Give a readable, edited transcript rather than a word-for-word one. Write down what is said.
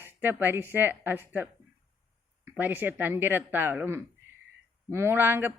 அஸ்த பரிச தந்திரத்தாலும் மூலாங்க.